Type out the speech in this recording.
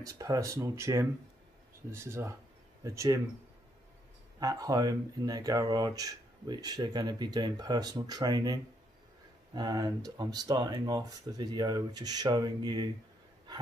Personal gym. So this is a gym at home in their garage, which they're going to be doing personal training. And I'm starting off the video with just showing you